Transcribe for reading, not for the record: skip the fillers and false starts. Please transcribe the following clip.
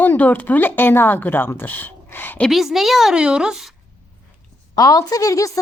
14 bölü Na gramdır. Biz neyi arıyoruz? 6,0.